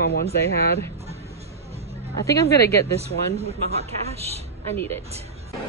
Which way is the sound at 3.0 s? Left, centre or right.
Centre.